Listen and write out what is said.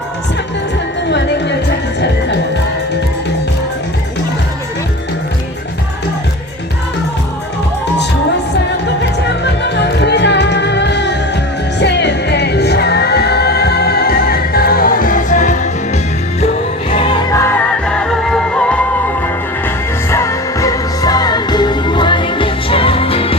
3등 3등 완행열차 기차를 타고. 좋았어요. 똑같이 한 번 더 갑니다. 셋, 넷, 샤. 떠나자 동해바다로. 3등 3등 완행열차.